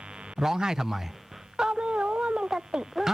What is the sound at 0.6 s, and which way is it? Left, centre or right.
Speech, centre.